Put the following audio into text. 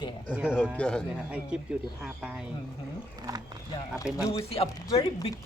There. Yeah. Okay. เดี๋ยว I give you เดี๋ยวพาไป อ่า Yeah. เป็น You will see a very big.